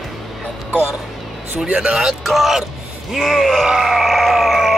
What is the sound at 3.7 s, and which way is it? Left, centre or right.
Grunt, centre.